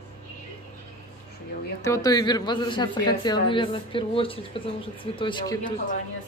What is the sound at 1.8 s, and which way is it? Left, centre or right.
A man's voice, centre.